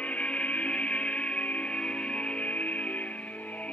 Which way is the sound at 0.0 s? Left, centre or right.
Left.